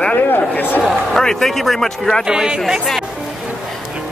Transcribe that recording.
That? Okay. All right, thank you very much. Congratulations. Hey, thanks.